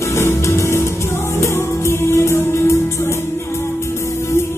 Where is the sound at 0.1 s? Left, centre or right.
Left.